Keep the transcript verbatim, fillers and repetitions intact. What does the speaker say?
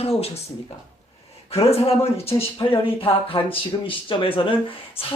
살아오셨습니까? 그런 사람은 이천십팔 년이 다 간 지금 이 시점에서는